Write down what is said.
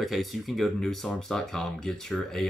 Case, you can go to newsarms.com, get your